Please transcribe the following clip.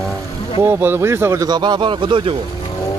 Πω, πω, πολύ στο χορτικό, πάνω πάνω κοντό κι εγώ.